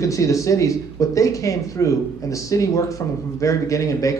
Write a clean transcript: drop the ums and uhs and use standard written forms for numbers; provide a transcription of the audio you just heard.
Can see the cities, what they came through, and the city worked from the very beginning, and Baker.